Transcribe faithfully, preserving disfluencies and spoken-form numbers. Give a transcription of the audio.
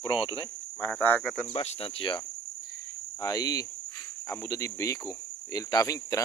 Pronto, né? Mas já tava cantando bastante já. Aí a muda de bico, ele tava entrando.